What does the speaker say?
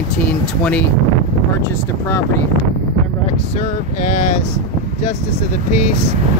1920 purchased the property. Pembroke served as Justice of the Peace.